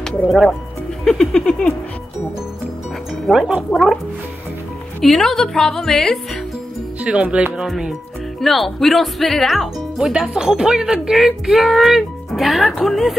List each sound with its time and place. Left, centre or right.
0.3 s speech: centre
3.3 s speech: centre
5.0 s speech: centre
7.0 s speech: centre
7.5 s speech: centre
8.4 s speech: centre
9.9 s speech: centre